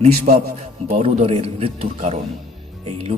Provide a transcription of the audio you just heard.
নিষ্পাপ বরোদরের মৃত্যুর কারণ। এই।